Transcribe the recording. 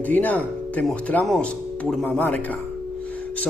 Argentina te mostramos Purmamarca.